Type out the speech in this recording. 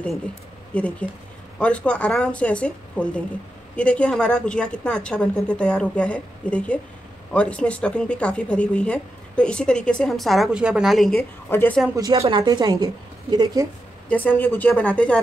देंगे। ये देखिए, और इसको आराम से ऐसे खोल देंगे। ये देखिए हमारा गुजिया कितना अच्छा बन करके तैयार हो गया है। ये देखिए, और इसमें स्टफिंग भी काफ़ी भरी हुई है। तो इसी तरीके से हम सारा गुजिया बना लेंगे। और जैसे हम गुजिया बनाते जाएंगे, ये देखिए जैसे हम ये गुजिया बनाते जा